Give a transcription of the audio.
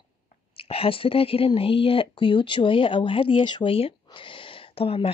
حسيتها كده ان هي cute شوية أو هادية شوية. طبعا مع.